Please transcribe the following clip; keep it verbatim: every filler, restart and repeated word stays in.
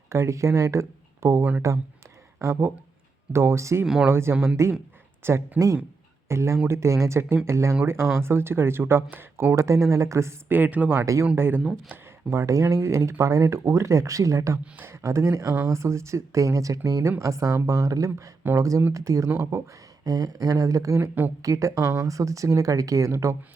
കഴിക്കാനായിട്ട് പോവുകയാണ് കേട്ടോ. അപ്പോൾ ദോശയും മുളക് ചമ്മന്തിയും ചട്നിയും എല്ലാം കൂടി, തേങ്ങ ചട്നിയും എല്ലാം കൂടി ആസ്വദിച്ച് കഴിച്ചു കേട്ടോ. കൂടെ തന്നെ നല്ല ക്രിസ്പി ആയിട്ടുള്ള വടയും ഉണ്ടായിരുന്നു. വടയാണെങ്കിൽ എനിക്ക് പറയാനായിട്ട് ഒരു രക്ഷയില്ല കേട്ടോ. അതിങ്ങനെ ആസ്വദിച്ച് തേങ്ങ ചട്നിയിലും ആ സാമ്പാറിലും മുളക് ചമ്മന്തി തീർന്നു. അപ്പോൾ ഞാൻ അതിലൊക്കെ ഇങ്ങനെ മുക്കിയിട്ട് ആസ്വദിച്ച് ഇങ്ങനെ കഴിക്കുകയായിരുന്നു കേട്ടോ.